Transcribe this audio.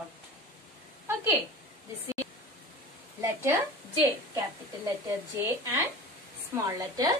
Okay, this is letter J, capital letter J and small letter.